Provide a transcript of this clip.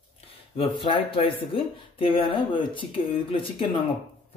இப்போ ஃப்ரைட் ரைஸுக்கு தேவையான சிக்கன், இதுக்குள்ளே சிக்கன் நாங்கள்